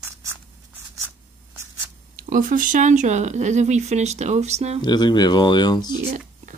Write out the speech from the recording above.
Oath of Chandra. Have we finished the oaths now? Yeah, I think we have all the oaths. Yeah.